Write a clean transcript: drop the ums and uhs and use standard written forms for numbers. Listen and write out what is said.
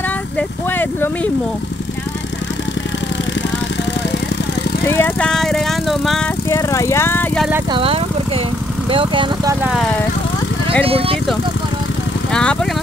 Después lo mismo. Sí, ya están agregando más tierra, ya la acabaron porque veo que ya no está el bultito. Ajá, porque no.